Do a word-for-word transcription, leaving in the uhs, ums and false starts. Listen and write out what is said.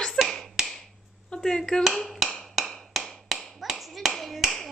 Hadi kırın. Bak çocuk yerine.